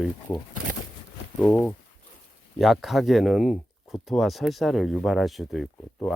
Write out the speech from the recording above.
있고, 또 약하게는 구토와 설사를 유발할 수도 있고, 또